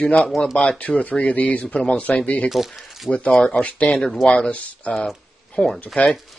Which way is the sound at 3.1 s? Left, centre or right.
Left.